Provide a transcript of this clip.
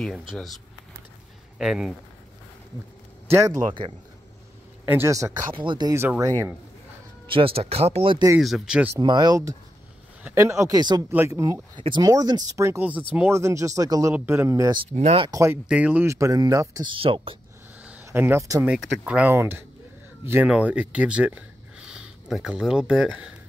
And dead looking. And just a couple of days of rain. Just a couple of days of just mild. And okay, so like it's more than sprinkles. It's more than just like a little bit of mist. Not quite deluge, but enough to soak. Enough to make the ground, you know, it gives it like a little bit.